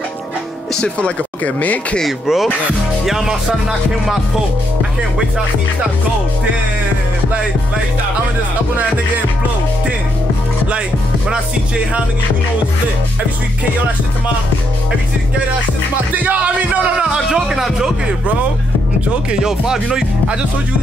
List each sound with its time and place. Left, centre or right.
0.7 s speech: left
2.0 s music: centre
17.0 s music: centre
19.4 s music: centre